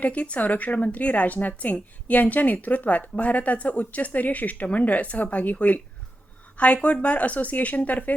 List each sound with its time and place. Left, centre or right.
0.0 s a woman's voice: left
6.8 s speech: left